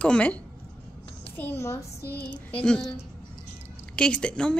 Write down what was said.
Come? Sí, sí, pero... ¿Qué dijiste? No me.